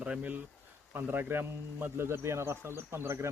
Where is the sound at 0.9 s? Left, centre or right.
Right.